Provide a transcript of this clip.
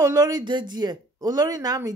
Olori dey there. Olori Naomi.